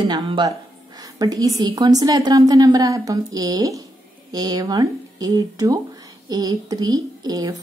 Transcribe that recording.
Number. But ഈ സീക്വൻസിലെ എത്രാമത്തെ നമ്പറാ? ഇപ്പം A, A1, A2, A3, A.